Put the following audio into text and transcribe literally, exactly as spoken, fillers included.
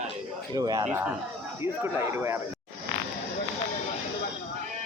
ఇరవై ఆరు తీసుకుంటా, ఇరవై ఆరు.